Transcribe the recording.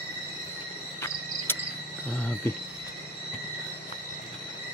Grabe.